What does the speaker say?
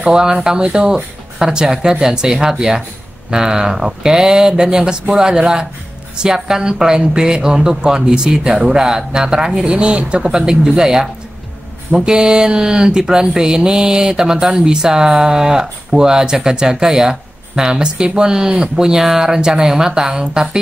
Keuangan kamu itu terjaga dan sehat ya. Nah, oke, dan yang ke-10 adalah siapkan plan B untuk kondisi darurat. Nah, terakhir ini cukup penting juga ya. Mungkin di plan B ini teman-teman bisa buat jaga-jaga ya. Nah, meskipun punya rencana yang matang, tapi